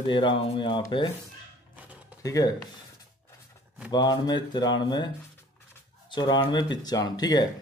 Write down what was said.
दे रहा हूँ यहाँ पे, ठीक है, 92 93 94 95, ठीक है।